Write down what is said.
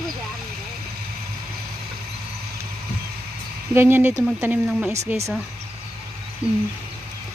Ganyan dito magtanim ng mais, guys, oh.